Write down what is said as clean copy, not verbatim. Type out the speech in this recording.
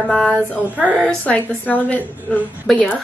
Grandma's old purse, like the smell of it. But yeah.